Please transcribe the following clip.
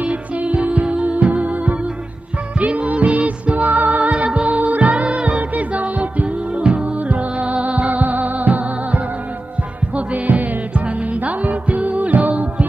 Chu Hringmi sual boral te zong tura khawvel chhandam tu lo.